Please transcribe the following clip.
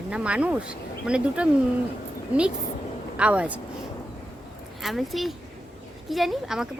না মানুষ, মানে দুটো মিক্স আওয়াজ। আমি বলছি কি জানি, আমাকে।